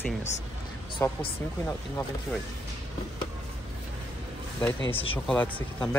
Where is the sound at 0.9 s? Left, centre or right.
Centre.